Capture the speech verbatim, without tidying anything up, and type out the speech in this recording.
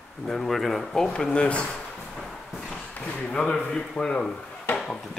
And then we're gonna open this, give you another viewpoint of, of the